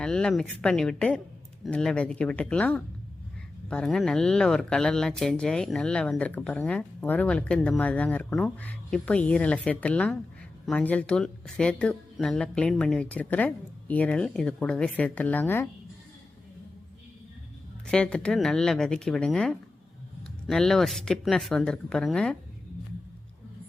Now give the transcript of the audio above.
நல்லா மிக்ஸ் பண்ணி விட்டு நல்லா வதக்கி விட்டுக்கலாம். பாருங்கள், நல்ல ஒரு கலர்லாம் சேஞ்ச் ஆகி நல்லா வந்திருக்கு பாருங்கள். வறுவலுக்கு இந்த மாதிரி தாங்க இருக்கணும். இப்போ ஈரலை சேர்த்துடலாம். மஞ்சள் தூள் சேர்த்து நல்லா க்ளீன் பண்ணி வச்சுருக்கிற ஈரல் இது கூடவே சேர்த்துடலாங்க. சேர்த்துட்டு நல்லா வதக்கி விடுங்க. நல்ல ஒரு ஸ்டிப்னஸ் வந்திருக்கு பாருங்கள்.